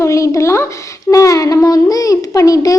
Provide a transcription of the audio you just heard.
சொல்லிட்டுலாம் நம்ம வந்து இது பண்ணிட்டு.